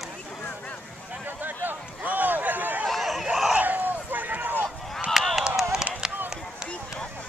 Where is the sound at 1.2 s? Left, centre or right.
Right.